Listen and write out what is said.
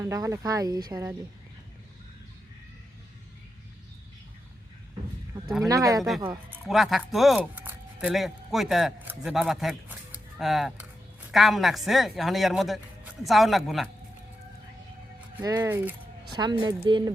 আমরা খালি খাই সারাদিন, আর তুমি না খাইয়া থাকো। পুরা থাকতো তাহলে কইতা যে বাবা থাক, কাম নাকছে, এখন ইয়ার মধ্যে যাও নাকবো না। এই সামনের দিন।